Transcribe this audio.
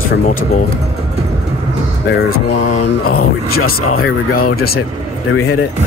For multiple. There's one. Oh, we just, oh, here we go. Just hit. Did we hit it?